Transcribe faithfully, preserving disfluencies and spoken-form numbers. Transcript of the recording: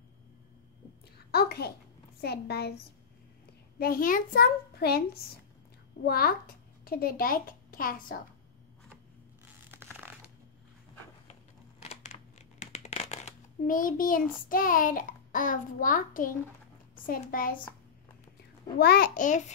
Okay, said Buzz. The handsome prince walked to the dark castle. Maybe instead of walking, said Buzz, what if